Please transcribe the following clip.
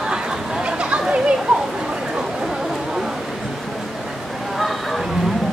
It's the ugly weep hole.